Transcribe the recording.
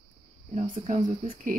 It also comes with this case.